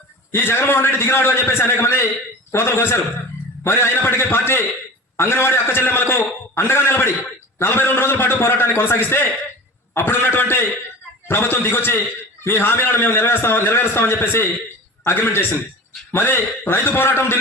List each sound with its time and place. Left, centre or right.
0.3 s a man's voice: left